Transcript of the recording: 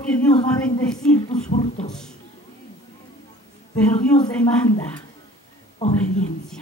Que Dios va a bendecir tus frutos. Pero Dios demanda obediencia.